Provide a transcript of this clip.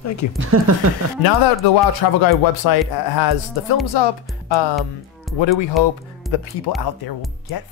Thank you. Now that the WoW Travel Guide website has the films up, what do we hope the people out there will get